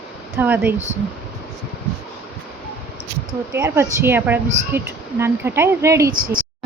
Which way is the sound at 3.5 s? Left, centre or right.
Centre.